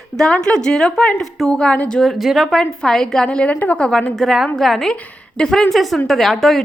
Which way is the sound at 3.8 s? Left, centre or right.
Centre.